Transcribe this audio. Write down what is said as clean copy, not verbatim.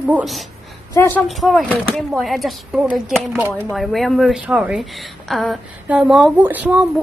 Boots. There's some toy right here, Game Boy. I just broke the Game Boy, by the way. I'm very sorry. More boots, more boots.